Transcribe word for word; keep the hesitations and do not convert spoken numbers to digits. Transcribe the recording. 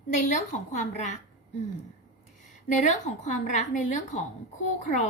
ในเรื่องของความรัก อืม ในเรื่องของความรักในเรื่องของคู่ครอง